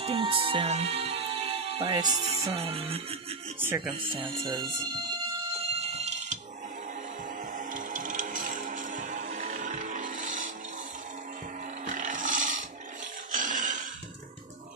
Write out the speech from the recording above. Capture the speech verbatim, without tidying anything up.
Extinction by some circumstances.